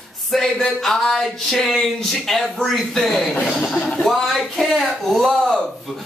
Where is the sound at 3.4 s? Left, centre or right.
Left.